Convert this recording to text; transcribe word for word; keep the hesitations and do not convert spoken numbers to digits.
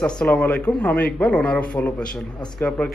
আসসালামু আলাইকুম, আমি Iqbal, owner of follow passion. আজকে আপনাকে।